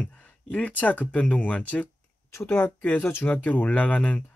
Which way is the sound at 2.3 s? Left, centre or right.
Left.